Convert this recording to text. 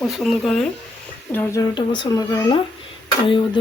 পছন্দ করে, ঝরঝরাটা পছন্দ করে না, তাই ওদের।